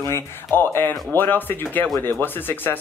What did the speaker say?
Oh, and what else did you get with it? What's this accessory?